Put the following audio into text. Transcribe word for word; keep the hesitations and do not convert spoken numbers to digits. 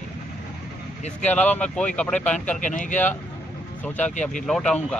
इसके अलावा मैं कोई कपड़े पहन करके नहीं गया। सोचा कि अभी लौट आऊँगा।